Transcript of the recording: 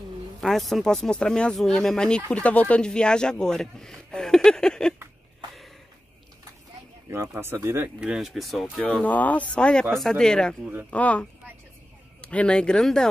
Ah, só não posso mostrar minhas unhas. Minha manicure tá voltando de viagem agora. E uma passadeira grande, pessoal. Que, ó, nossa, olha a passadeira. Ó. Renan é grandão.